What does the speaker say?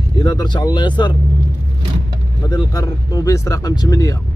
الا درت على اليسار غادي نلقى الطوبيس رقم 8.